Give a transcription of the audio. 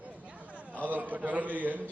அதற்கு பிறகு எம்.